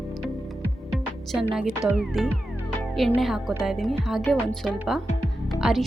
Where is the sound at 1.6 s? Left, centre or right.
Centre.